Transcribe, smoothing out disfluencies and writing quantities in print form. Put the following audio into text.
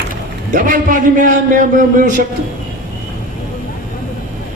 Double पाणी मिळू शकतं.